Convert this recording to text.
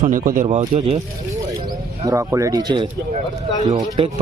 71 ભાવ થયો છે. મિત્રો, આ ક્વોલિટી છે. જો પેક.